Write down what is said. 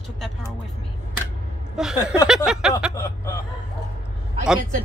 Took that power away from me. I can't send.